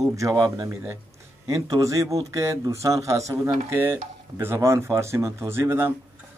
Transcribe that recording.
خوب جواب نمی‌ده. این توضیح بود که دوستان خواسته بودن که به زبان فارسی من توضیح بدم.